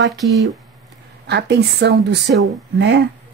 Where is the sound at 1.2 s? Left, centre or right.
Right.